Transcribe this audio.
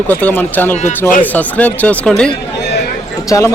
కొత్తగా మన ఛానల్కి వచ్చిన వాళ్ళు సబ్స్క్రైబ్ చేసుకోండి. చాలా.